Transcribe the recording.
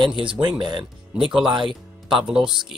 And his wingman, Nikolai Pavlovsky.